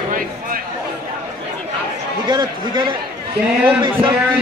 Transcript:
He gonna open something.